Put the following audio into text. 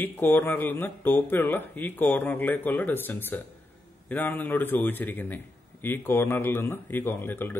ഈ കോർണറിൽ നിന്ന് ടോപ്പിലുള്ള ഈ കോർണറിലേക്കുള്ള ഡിസ്റ്റൻസ്, ഇതാണ് നിങ്ങളോട് ചോദിച്ചിരിക്കുന്നത്. ഈ കോർണറിൽ നിന്ന് ഈ കോർണറിലേക്കുള്ള.